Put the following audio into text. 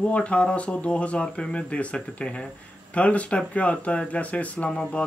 वो 1800-2000 रुपये में दे सकते हैं। थर्ड स्टेप क्या होता है, जैसे इस्लामाबाद।